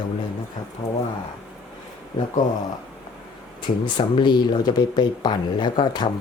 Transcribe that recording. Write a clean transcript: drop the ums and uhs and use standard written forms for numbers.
เลยนะครับ เพราะว่า แล้วก็ ถึงสำลีเราจะไปปั่นแล้วก็ทำ